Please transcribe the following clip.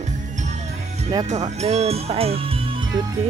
แล้วก็เดินไปจุดนี้